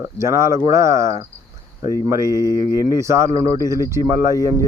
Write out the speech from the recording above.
జనాలు కూడా మరి ఎన్నిసార్లు నోటీసులు ఇచ్చి మళ్ళీ ఏం.